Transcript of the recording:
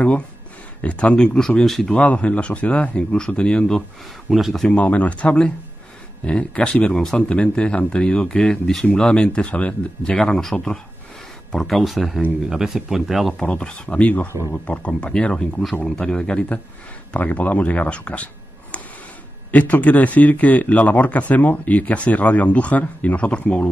Estando incluso bien situados en la sociedad, incluso teniendo una situación más o menos estable, casi vergonzantemente han tenido que disimuladamente saber llegar a nosotros por cauces, a veces puenteados por otros amigos o por compañeros, incluso voluntarios de Cáritas, para que podamos llegar a su casa. Esto quiere decir que la labor que hacemos y que hace Radio Andújar y nosotros como